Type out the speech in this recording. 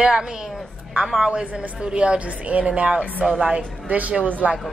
Yeah, I mean, I'm always in the studio, just in and out. So, like, this year was like a